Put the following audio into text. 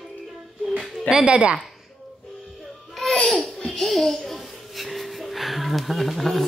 Dada.